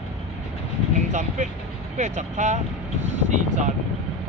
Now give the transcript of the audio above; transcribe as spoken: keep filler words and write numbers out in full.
两站八八十卡四站。